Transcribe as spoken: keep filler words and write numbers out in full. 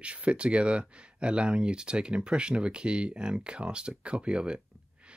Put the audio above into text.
Fit together, allowing you to take an impression of a key and cast a copy of it.